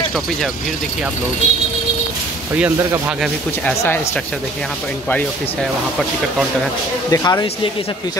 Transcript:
Stoppage है, भीड़ देखिए आप लोगों की। और ये अंदर का भाग है, अभी कुछ ऐसा है स्ट्रक्चर। देखिए यहाँ पर इंक्वायरी ऑफिस है, वहाँ पर टिकट काउंटर है। दिखा रहा हूँ इसलिए कि ये सब फ्यूचर।